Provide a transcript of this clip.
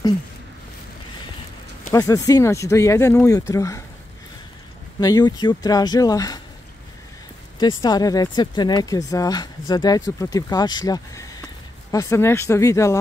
Pa sam sinoć do 1 ujutro na YouTube tražila te stare recepte neke za decu protiv kašlja. Pa sam nešto videla.